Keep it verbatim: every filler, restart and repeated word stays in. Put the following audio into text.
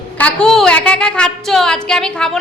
কাকু একা একা খাচ্ছ, আজকে আমি খাবো।